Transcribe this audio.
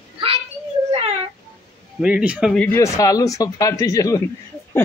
Video ચાલુ છે, ફાટી ગયેલું.